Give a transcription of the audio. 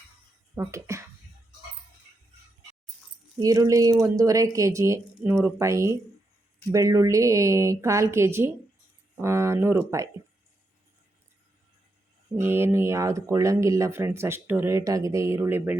Okay, ಈರುಳ್ಳಿ 1.5 KG 100 ರೂಪಾಯಿ, ಬೆಳ್ಳುಳ್ಳಿ 1/4 ಕೆಜಿ 100 ರೂಪಾಯಿ. ಏನು ಯಾವುದು ಕೊಳ್ಳಂಗಿಲ್ಲ ಫ್ರೆಂಡ್ಸ್, ಅಷ್ಟು ರೇಟಾಗಿದೆ ಈರುಳ್ಳಿ, ಬೆಳ್ಳುಳ್ಳಿ.